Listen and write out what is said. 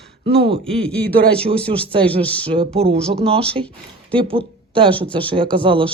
Ну, і до речі, ось уж цей же ж порожок наший. Типу, теж оце, що я казала,